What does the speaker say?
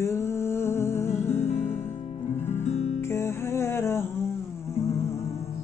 दिल कह रहा।